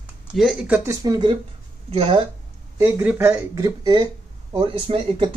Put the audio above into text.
ये 31 pin grip जो है, एक ग्रिप है, ग्रिप ए, और इसमें 31।